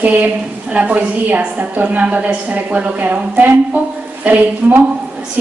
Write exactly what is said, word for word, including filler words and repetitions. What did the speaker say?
Che la poesia sta tornando ad essere quello che era un tempo, ritmo.